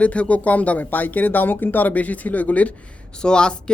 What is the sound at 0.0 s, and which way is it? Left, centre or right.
Speech, left.